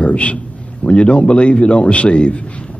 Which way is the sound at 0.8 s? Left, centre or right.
Left.